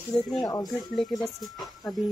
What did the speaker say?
देख रहे हैं और गिफ्ट लेके बस अभी।